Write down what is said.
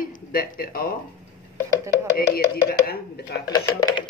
دق. تحط لها. هي دي بقى بتاعت الشطه.